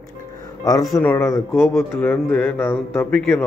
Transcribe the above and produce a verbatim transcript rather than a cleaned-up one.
அரசனோட அந்த கோபத்திலேருந்து நான் வந்து தப்பிக்கணும்.